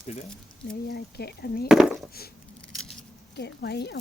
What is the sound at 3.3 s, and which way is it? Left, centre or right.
Speech, left.